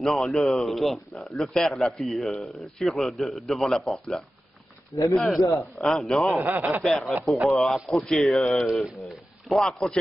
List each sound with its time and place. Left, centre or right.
0.0 s a man's voice: centre
6.3 s speech: right
6.8 s a man's voice: centre